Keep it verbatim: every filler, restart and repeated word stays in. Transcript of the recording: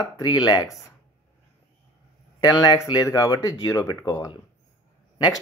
Three lakhs. Ten lakhs లేదు కాబట్టి zero పెట్టుకోవాలి. నెక్స్ట్.